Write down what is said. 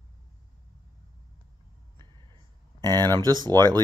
And I'm just lightly